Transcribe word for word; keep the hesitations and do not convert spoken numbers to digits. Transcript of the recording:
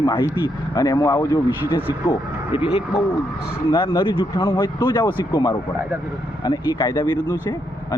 માહિતી અને એમાં આવો જો વિશિષ્ટ સિક્કો, એટલે એક બહુ નર્યું જુઠ્ઠાણું હોય તો જ આવો સિક્કો મારવો પડે અને એ કાયદા વિરુદ્ધનું છે.